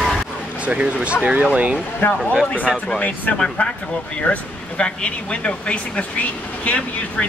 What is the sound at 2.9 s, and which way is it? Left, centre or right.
Speech, left.